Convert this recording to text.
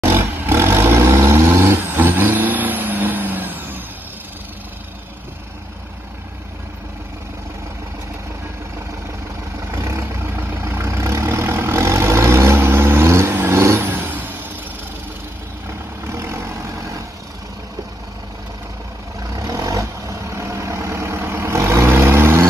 (no speech)